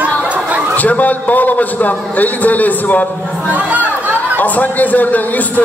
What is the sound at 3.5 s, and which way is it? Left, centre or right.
Speech, right.